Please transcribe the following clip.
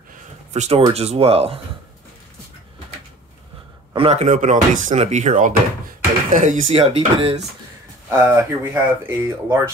for storage as well. I'm not going to open all these, it's going to be here all day. But you see how deep it is. Here we have a large